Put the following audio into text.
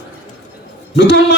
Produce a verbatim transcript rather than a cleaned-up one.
নতুন।